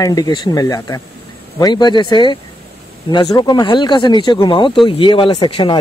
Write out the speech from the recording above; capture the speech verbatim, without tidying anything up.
Indication मिल जाता है। वहीं पर जैसे नज़रों को मैं हल्का से नीचे घुमाऊं तो ये वाला सेक्शन आ।